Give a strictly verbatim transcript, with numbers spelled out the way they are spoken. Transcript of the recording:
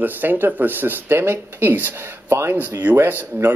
The Center for Systemic Peace finds the U S no.